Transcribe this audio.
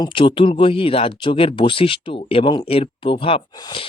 চতুর্গ্রহী রাজযোগের বৈশিষ্ট্য এবং এর প্রভাব।